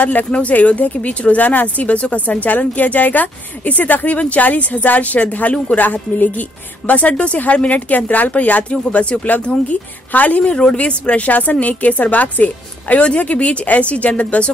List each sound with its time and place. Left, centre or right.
0.0 s a woman's voice: left
1.9 s a woman's voice: left
2.2 s a woman's voice: left
6.9 s a woman's voice: left
9.4 s speech: left
10.1 s a woman's voice: left
10.4 s a woman's voice: left